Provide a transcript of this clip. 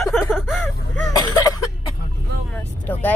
બહુ મસ્ત. તો.